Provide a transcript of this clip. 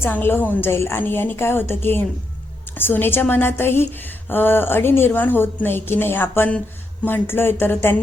चांगलं होऊन जाईल. आणि याने काय होतं की सुनेच्या मनातही अडी निर्माण होत नाही की नाही आपण म्हटलोय तर त्यांनी.